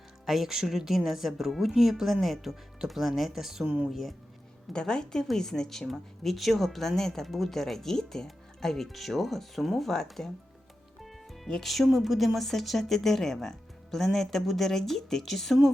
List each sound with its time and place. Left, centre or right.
0.3 s a woman's voice: centre
4.7 s a woman's voice: centre
11.4 s a woman's voice: centre